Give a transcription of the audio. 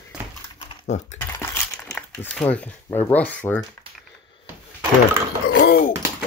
Look, it's like my Rustler. Here. Oh!